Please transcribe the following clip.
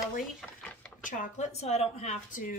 Chocolate, so I don't have to